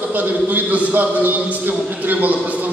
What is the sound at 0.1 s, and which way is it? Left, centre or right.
A man's voice, right.